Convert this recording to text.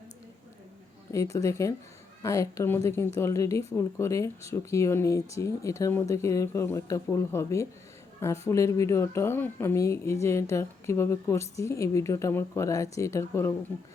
এই তো দেখেন, আর একটার মধ্যে কিন্তু অলরেডি ফুল করে শুকিয়েও নিয়েছি। এটার মধ্যে কীরকম একটা ফুল হবে। আর ফুলের ভিডিওটা আমি এই যে এটা কীভাবে করছি এই ভিডিওটা আমার করা আছে, এটার পরও।